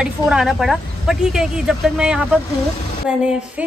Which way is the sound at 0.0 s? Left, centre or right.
Centre.